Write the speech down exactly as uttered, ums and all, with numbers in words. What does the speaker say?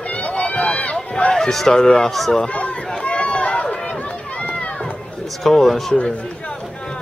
She started off slow. It's cold, I'm shivering.